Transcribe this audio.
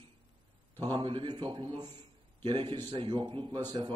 Tahammüllü bir toplumuz. Gerekirse yoklukla, sefaletle.